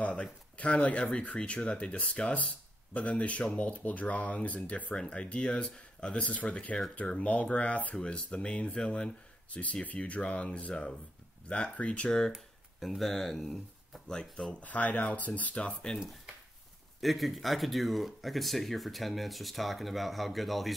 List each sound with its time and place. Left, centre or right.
0.0 s speech: left
4.9 s speech: centre
12.4 s speech: centre
14.0 s speech: centre
14.5 s speech: left
17.0 s speech: centre